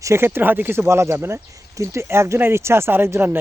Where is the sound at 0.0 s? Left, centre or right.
Right.